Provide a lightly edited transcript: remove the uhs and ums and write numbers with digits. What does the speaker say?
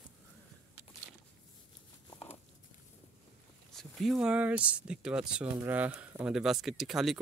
So viewers, দেখতে পাচ্ছ আমরা আমাদের বাস্কেটটি খালি।